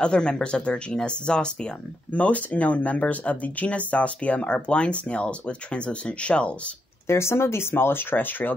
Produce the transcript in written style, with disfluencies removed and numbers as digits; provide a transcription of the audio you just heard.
Other members of their genus, Zospeum. Most known members of the genus Zospeum are blind snails with translucent shells. They are some of the smallest terrestrial